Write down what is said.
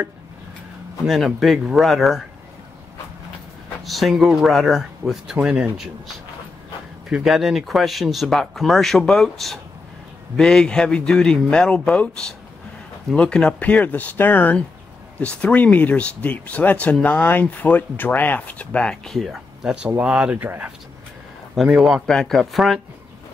And then a big rudder, single rudder with twin engines. If you've got any questions about commercial boats, big heavy-duty metal boats, and looking up here, the stern is 3 meters deep, so that's a 9-foot draft back here. That's a lot of draft. Let me walk back up front.